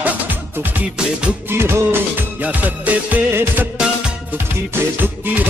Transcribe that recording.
दुक्की पे दुक्की हो या सट्टे पे सट्टा, दुक्की पे दुक्की।